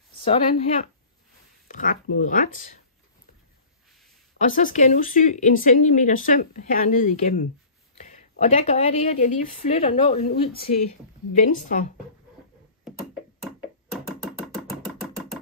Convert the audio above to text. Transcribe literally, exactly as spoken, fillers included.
Sådan her. Ret mod ret. Og så skal jeg nu sy en centimeter søm herned igennem. Og der gør jeg det, at jeg lige flytter nålen ud til venstre.